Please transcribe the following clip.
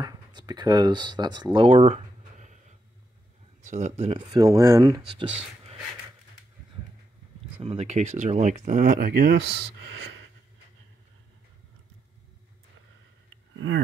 It's because that's lower, so that didn't fill in. It's just some of the cases are like that, I guess. All